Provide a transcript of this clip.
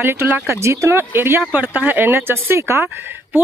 मालीटोला का जितना एरिया पड़ता है NH 80 का,